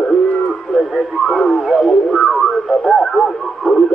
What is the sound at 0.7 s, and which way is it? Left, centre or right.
Radio, centre.